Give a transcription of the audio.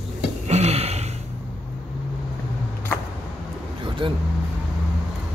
Gördün?